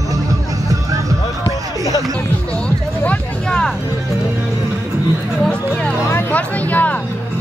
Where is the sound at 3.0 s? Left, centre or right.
Centre.